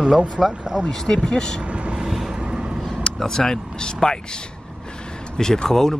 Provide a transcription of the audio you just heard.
Loopvlak, al die stipjes, dat zijn spikes. Dus je hebt gewone